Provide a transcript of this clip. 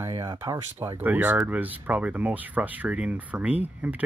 My power supply goes. The yard was probably the most frustrating for me in particular.